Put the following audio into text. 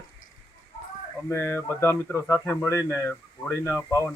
અમે બધા મિત્રો સાથે મળીને હોળીના પાવન